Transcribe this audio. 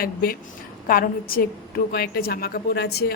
লাগবে, কারণ হচ্ছে একটু কয়েকটা জামা কাপড় আছে।